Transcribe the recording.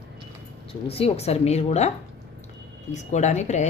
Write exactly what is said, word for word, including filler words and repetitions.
చూసి ఒకసారి మీరు కూడా తీసుకోవడానికి ప్రయత్నం.